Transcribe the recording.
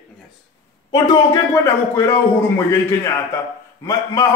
Ũndũ ũngĩ ngwenda gũkwĩra Uhuru Muigai Kenyatta.